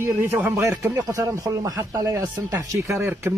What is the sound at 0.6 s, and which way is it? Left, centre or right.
A man's voice, right.